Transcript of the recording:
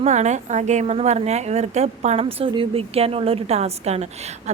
ആ ഗെയിമെന്ന് പറഞ്ഞാൽ ഇവർക്ക് പണം സ്വരൂപിക്കാനുള്ളൊരു ടാസ്ക്കാണ്.